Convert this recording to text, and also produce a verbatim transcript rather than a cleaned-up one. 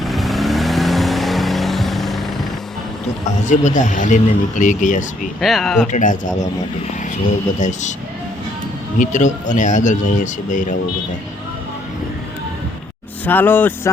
તો આજે બધા હાલીને નીકળી ગયા છે કોટડા જવા માટે. જો બધા મિત્રો અને આગળ જઈએ છીએ બૈરાઓ બધા. ચાલો.